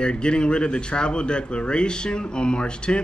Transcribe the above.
They're getting rid of the travel declaration on March 10th.